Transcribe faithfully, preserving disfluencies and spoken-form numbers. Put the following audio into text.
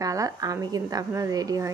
Colour. আমি কিন্তু এখনও রেডি হইনি।